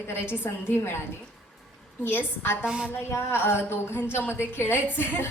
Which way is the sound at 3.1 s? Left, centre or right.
Left.